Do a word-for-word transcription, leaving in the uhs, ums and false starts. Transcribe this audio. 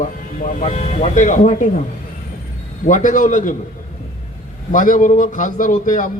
मा- मा- वाटेगाव. वाटेगाव. वाटेगावला गेलो. माझ्याबरोबर खासदार होते, आमदार.